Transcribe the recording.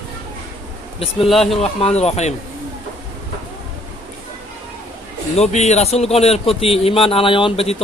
বিসমিল্লাহির রহমানির রহিম। নবী রাসূলগণের প্রতি ঈমান আনয়ন ব্যতীত।